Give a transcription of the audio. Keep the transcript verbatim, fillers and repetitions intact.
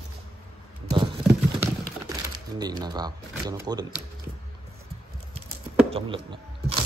Chúng ta niền này vào cho nó cố định, chống lệch đó.